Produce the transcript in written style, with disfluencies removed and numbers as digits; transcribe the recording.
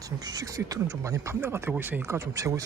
지금 Q6 e-tron 좀 많이 판매가 되고 있으니까 좀 재고.